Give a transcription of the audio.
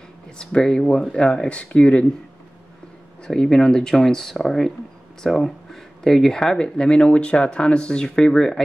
It's very well executed. So even on the joints. All right, so there you have it. Let me know which Thanos is your favorite.